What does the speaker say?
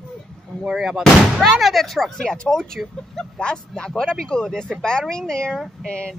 Don't worry about the front of the truck. See, I told you, that's not going to be good. There's a battery in there, and